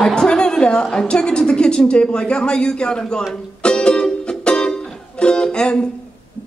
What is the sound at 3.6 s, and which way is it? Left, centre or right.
Music, left.